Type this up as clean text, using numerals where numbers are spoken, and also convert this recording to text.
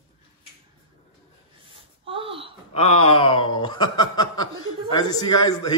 Oh. Oh. As you see, guys,